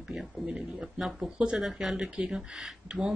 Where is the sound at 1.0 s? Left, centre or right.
Centre.